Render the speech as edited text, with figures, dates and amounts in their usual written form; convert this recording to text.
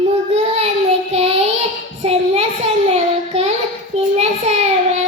ಮಗುವನ್ನು ಕೈ, ಸಣ್ಣ ಸಣ್ಣ ಮಕ್ಕಳು ನಿನ್ನ.